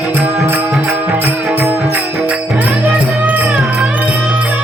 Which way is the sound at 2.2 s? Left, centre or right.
Right.